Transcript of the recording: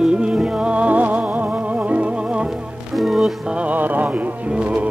그 사랑.